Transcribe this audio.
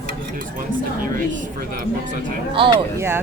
Here's one sticky rice for the pork satay. Oh, yeah.